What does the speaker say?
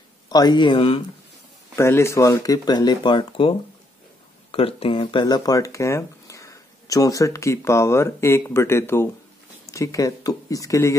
आइए हम पहले सवाल के पहले पार्ट को करते हैं। पहला पार्ट क्या है, 64 की पावर 1/2। ठीक है, तो इसके लिए।